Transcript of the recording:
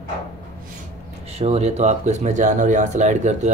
Show हो रही है, तो आपको इसमें जाना और यहाँ स्लाइड करते हुए।